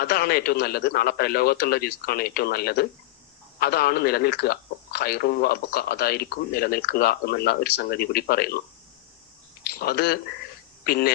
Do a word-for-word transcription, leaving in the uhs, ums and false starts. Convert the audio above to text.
അതാണ് ഏറ്റവും നല്ലത്. നാളെ പരലോകത്തുള്ള റിസ്ക്കാണ് ഏറ്റവും നല്ലത്. അതാണ് നിലനിൽക്കുക. ഖൈറും വ അബ്ഖ, അതായിരിക്കും നിലനിൽക്കുക എന്നുള്ള ഒരു സംഗതി കൂടി പറയുന്നു. അത് പിന്നെ.